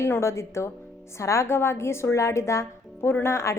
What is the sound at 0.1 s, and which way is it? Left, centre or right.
A woman's voice, left.